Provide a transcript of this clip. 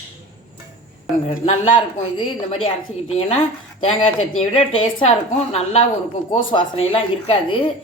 நல்லா இருக்கும் இது. இந்த மாதிரி அரைச்சிக்கிட்டிங்கன்னா தேங்காய் சட்னியை விட டேஸ்ட்டாக இருக்கும், நல்லாவும் இருக்கும். கோஸ் வாசனையெல்லாம் இருக்காது.